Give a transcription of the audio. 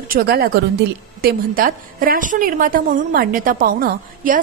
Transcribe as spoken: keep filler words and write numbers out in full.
जगाला करून दिली. ते म्हणतात, राष्ट्रनिर्माता म्हणून मान्यता पावणं या.